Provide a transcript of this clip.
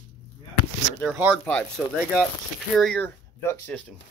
They're hard pipes, so they got superior duct system.